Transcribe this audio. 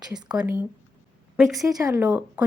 చేసుకొని మిక్సీ జార్లో.